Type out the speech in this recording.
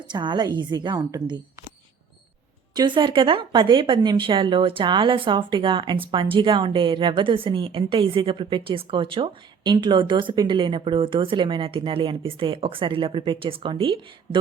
చాలా ఈజీగా ఉంటుంది. చూసారు కదా, 10 నిమిషాల్లో చాలా సాఫ్ట్గా అండ్ స్పంజీగా ఉండే రవ్వ దోశని ఎంత ఈజీగా ప్రిపేర్ చేసుకోవచ్చో. ఇంట్లో దోశ పిండి లేనప్పుడు దోశలు ఏమైనా తినాలి అనిపిస్తే ఒకసారి ఇలా ప్రిపేర్ చేసుకోండి.